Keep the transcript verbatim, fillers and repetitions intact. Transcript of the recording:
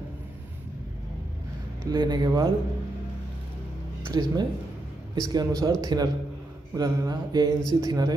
लेने के बाद फिर इसमें इसके अनुसार थिनर मिला लेना, A N C thinner है।